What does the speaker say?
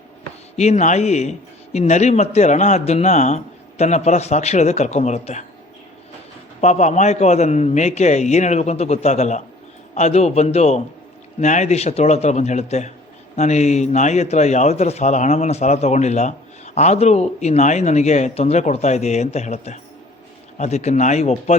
ಈ ನಾಯಿ ಈ ನರಿ ಮತ್ತು ರಣಹದ್ದನ್ನು ತನ್ನ ಪರ ಸಾಕ್ಷಿ ಹೇಳೋದಕ್ಕೆ ಕರ್ಕೊಂಬರುತ್ತೆ. ಪಾಪ ಅಮಾಯಕವಾದ ಮೇಕೆ ಏನು ಹೇಳಬೇಕು ಅಂತ ಗೊತ್ತಾಗಲ್ಲ. ಅದು ಬಂದು ನ್ಯಾಯಾಧೀಶ ತೋಳ ಹತ್ರ ಬಂದು ಹೇಳುತ್ತೆ, ನಾನು ಈ ನಾಯಿ ಹತ್ರ ಯಾವ ಥರ ಹಣವನ್ನು ಸಾಲ ತೊಗೊಂಡಿಲ್ಲ, ಆದರೂ ಈ ನಾಯಿ ನನಗೆ ತೊಂದರೆ ಕೊಡ್ತಾ ಇದೆ ಅಂತ ಹೇಳುತ್ತೆ. ಅದಕ್ಕೆ ನಾಯಿ ಒಪ್ಪ.